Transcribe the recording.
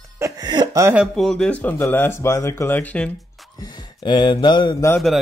I have pulled this from the last binder collection, and now that